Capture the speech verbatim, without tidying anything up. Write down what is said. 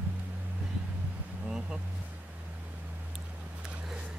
Mm-hmm.